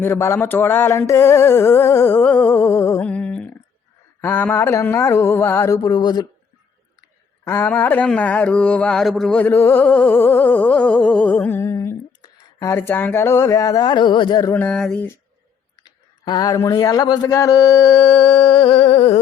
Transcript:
మీరు బలము చూడాలంటే ఆ మాటలు అన్నారు వారు పురువదులు. ఆ మాటలు అన్నారు వారు పురువదులు. ఆరి చాంకలు వేదాలు జర్రునాది ఆరు ముని ఎల్ల పుస్తకాలు.